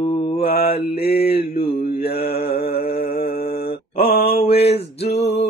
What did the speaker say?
Hallelujah. Always do.